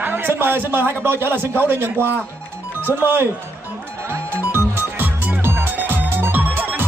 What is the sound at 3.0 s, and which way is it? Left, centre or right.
Speech, right.